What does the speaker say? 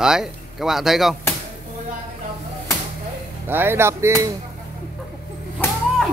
Đấy, các bạn thấy không? Đấy, đập đi.